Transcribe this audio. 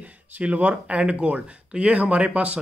Silver and gold. तो ये हमारे पास।